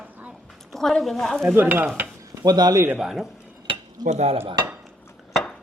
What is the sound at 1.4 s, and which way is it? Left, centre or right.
Stir, right.